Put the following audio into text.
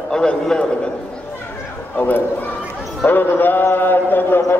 Okay, iya, okay. Okay. Okay, guys, thank you.